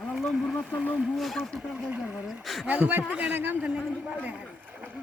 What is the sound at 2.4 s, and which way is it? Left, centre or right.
Speech, centre.